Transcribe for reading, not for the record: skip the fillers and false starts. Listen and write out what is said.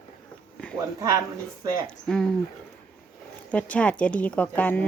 กวนทานมันแซ่บ อืม รสชาติจะดีกว่ากัน